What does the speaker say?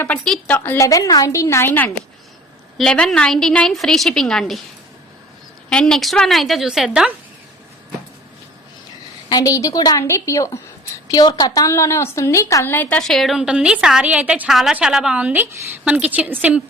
వచ్చేటప్పటికి 1199 అండి. 1199 free shipping అండి. And next one అయితే చూసేద్దాం. అండ్ ఇది కూడా అండి ప్యూర్ కతాన్లోనే వస్తుంది. కల్నైత షేడ్ ఉంటుంది. శారీ అయితే చాలా చాలా బాగుంది. మనకి.